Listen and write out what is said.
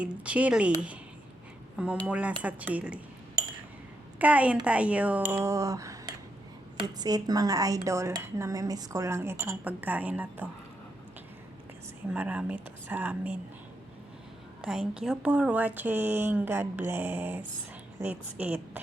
Chili. Namumula sa chili. Kain tayo. It's it, mga idol. Namimiss ko lang itong pagkain na to. Kasi marami to sa amin. Thank you for watching. God bless. Let's eat.